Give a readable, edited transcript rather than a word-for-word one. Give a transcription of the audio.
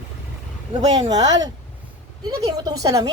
Ano ba yan, mahal? Ilagay mo tong salamin.